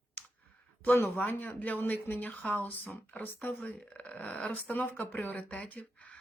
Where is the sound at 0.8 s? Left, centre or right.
Left.